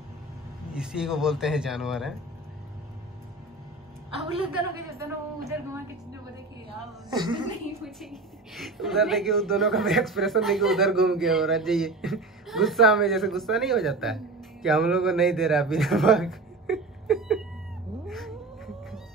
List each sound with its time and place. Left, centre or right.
0.7 s a man's voice: centre
4.7 s a woman's voice: centre
7.1 s a woman's voice: centre
8.5 s a man's voice: centre
18.0 s cat: centre